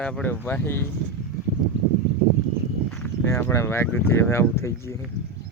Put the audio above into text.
આપણે વાહી ને આપણે વાઘથી હવે આવું થઈ ગયું.